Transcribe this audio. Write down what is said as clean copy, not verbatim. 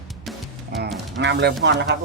น้ำเริ่มฮ้อนแล้วครับ